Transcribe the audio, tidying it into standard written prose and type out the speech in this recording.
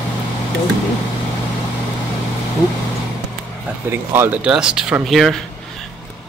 Closely. Oop. I'm getting all the dust from here.